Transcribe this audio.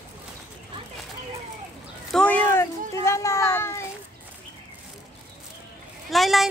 Tuyon, tilalan. Lai, lai.